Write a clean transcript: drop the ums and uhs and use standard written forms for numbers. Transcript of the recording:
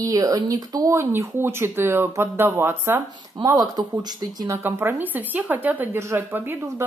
И никто не хочет поддаваться, мало кто хочет идти на компромиссы, все хотят одержать победу в